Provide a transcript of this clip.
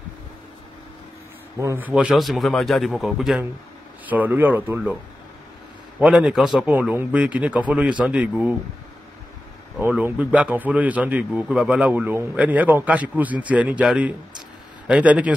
Mo ń wọṣọ sí, mo fẹ́ máa jáde, mo kàn pé jẹ́ ń sọ̀rọ̀ lórí ọ̀rọ̀ tó ń lọ. Wọ́n lẹ́nìkan sọ pé òun lòún gbé kinní kan fólóyè Sunday Igboho, òun lòún gbé gbá kan fólóyè Sunday Igboho, pé babaláwo lòun. Ẹnì yẹn kan káṣí cruise ń tiẹ̀ níjàre. Ẹ̀yin tẹ́ ní kí n.